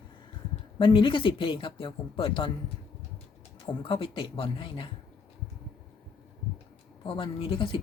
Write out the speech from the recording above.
มันมีลิขสิทธิ์เพลงครับ เดี๋ยวผมเปิดตอน ผมเข้าไปเตะบอลให้นะ เพราะมันมีลิขสิทธิ์